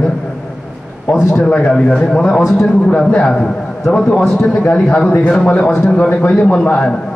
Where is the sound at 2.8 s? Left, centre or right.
Centre.